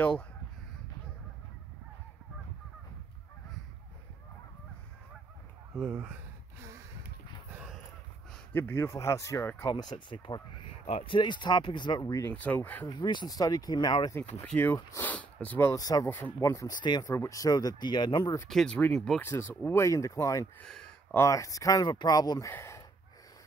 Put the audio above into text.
Hello. You have a beautiful house here at Comerset State Park. Today's topic is about reading. So a recent study came out, I think from Pew, as well as several from one from Stanford, which showed that the number of kids reading books is way in decline. It's kind of a problem.